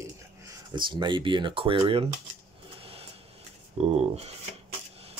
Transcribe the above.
It's maybe an Aquarian. Ooh.